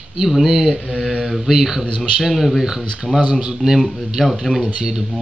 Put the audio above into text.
І вони виїхали з машиною, виїхали з КАМАЗом з одним для отримання цієї допомоги.